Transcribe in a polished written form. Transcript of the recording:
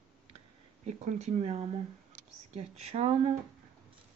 E continuiamo, schiacciamo.